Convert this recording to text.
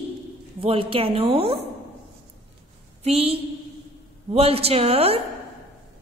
Volcano. V. Vulture.